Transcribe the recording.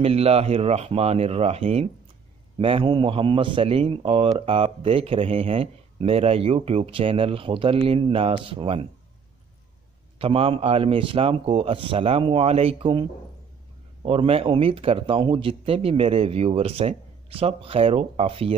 बिस्मिल्लाहिर्रहमानिर्रहीम। मैं हूं मोहम्मद सलीम और आप देख रहे हैं मेरा यूट्यूब चैनल हुदल लिन्नास वन। तमाम आलम इस्लाम को अस्सलामु अलैकुम। और मैं उम्मीद करता हूं जितने भी मेरे व्यूवर्स हैं सब खैर आफ़ियत।